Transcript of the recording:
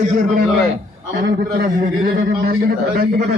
আমল করতে রাজি। দেখেন ডান দিকে।